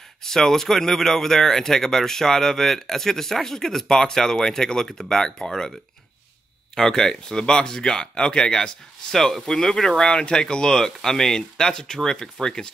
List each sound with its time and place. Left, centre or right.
0.2 s speech: centre
6.7 s speech: centre